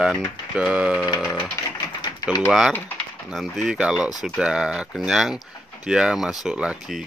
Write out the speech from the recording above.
Keluar. Nanti kalau sudah kenyang dia masuk lagi.